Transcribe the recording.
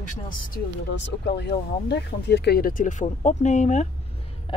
Functioneel stuurwiel, dat is ook wel heel handig, want hier kun je de telefoon opnemen.